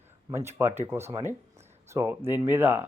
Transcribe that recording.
మంచి పార్టీ కోసమని. సో దీని మీద.